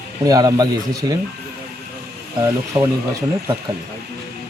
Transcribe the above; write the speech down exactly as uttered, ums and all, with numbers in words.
উনি আরামবাগে এসেছিলেন আহ, লোকসভা নির্বাচনের প্রাককালে।